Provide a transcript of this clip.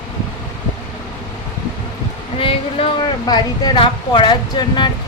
এগুলো বাড়িতে রাব পরার জন্য আর।